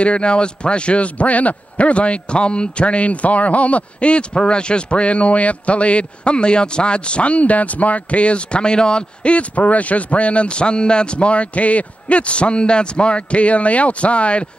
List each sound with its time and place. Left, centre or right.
0.0 s a man's voice: left